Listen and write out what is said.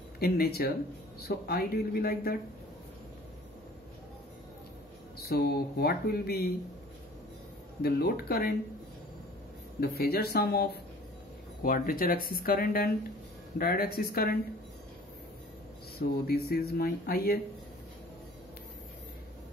In nature, so ID will be like that. So what will be the load current? The phasor sum of quadrature axis current and diode axis current. So this is my IA.